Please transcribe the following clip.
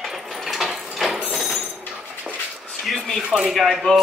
Excuse me, funny guy Bo.